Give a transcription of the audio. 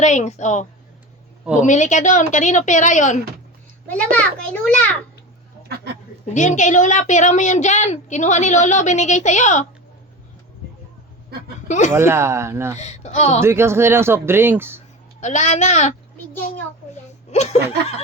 Drinks, oh. Oh. Bumili ka doon. Kanino pera yon? Malamang, kay Lola. Hindi yun kay Lola. Pera mo yun dyan. Kinuha ni Lolo, binigay sa'yo. Wala na. Oh, Soft drinks kasi lang soft drinks. Wala na. Bigyan niyo ako yan.